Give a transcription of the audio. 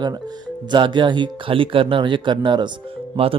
जागा ही खाली करणार म्हणजे करणारच. मात्र.